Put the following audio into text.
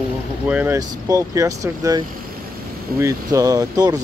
When I spoke yesterday with Torzo